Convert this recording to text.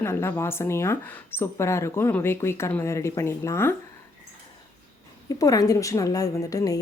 நல்லா வாசனையாக சூப்பராக இருக்கும். ரொம்பவே குயிக்காக நம்ம அதை ரெடி பண்ணிடலாம். இப்போ ஒரு 5 நிமிஷம் நல்லா இது வந்துட்டு நெய்.